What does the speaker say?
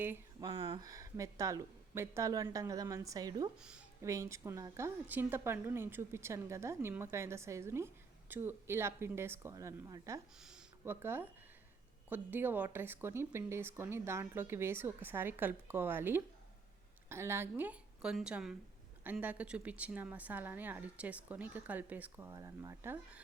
మెత్తాలు మెత్తాలు అంటాం కదా మన సైడు. వేయించుకున్నాక చింతపండు నేను చూపించాను కదా నిమ్మకాయ సైజుని ఇలా పిండేసుకోవాలన్నమాట. ఒక కొద్దిగా వాటర్ వేసుకొని పిండేసుకొని దాంట్లోకి వేసి ఒకసారి కలుపుకోవాలి. అలాగే కొంచెం ఇందాక చూపించిన మసాలాని ఆడిచ్చేసుకొని ఇక కలిపేసుకోవాలన్నమాట.